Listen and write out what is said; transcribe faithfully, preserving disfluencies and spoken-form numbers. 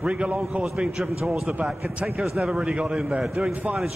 Regal Encore's being driven towards the back. Katenko's never really got in there. Doing fine is